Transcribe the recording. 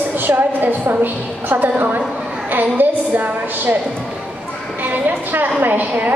Shorts is from Cotton On, and this Zara shirt. And I just tie up my hair.